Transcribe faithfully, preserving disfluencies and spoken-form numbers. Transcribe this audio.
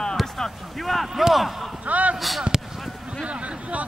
No!